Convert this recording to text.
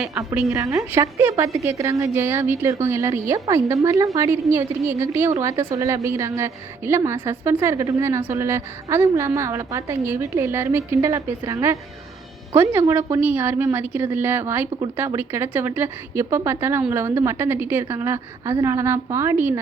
அப்படிங்கிறாங்க. சக்தியை பார்த்து கேட்குறாங்க ஜெயா. வீட்டில் இருக்கவங்க எல்லாரும் ஏப்பா இந்த மாதிரிலாம் பாடியிருக்கீங்க வச்சிருக்கீங்க, எங்ககிட்டயே ஒரு வார்த்தை சொல்லலை அப்படிங்கிறாங்க. இல்லைம்மா சஸ்பென்ஸாக இருக்கட்டும்னு தான் நான் சொல்லலை. அதுவும் இல்லாமல் அவளை பார்த்தா இங்கே வீட்டில் எல்லாருமே கிண்டலாக பேசுகிறாங்க. கொஞ்சம் கூட பொண்ணியை யாருமே மதிக்கிறது இல்லை. வாய்ப்பு கொடுத்தா அப்படி கிடைச்ச வட்டில் எப்போ பார்த்தாலும் அவங்கள வந்து மட்டம் தட்டிகிட்டே இருக்காங்களா, அதனால தான் பாடி.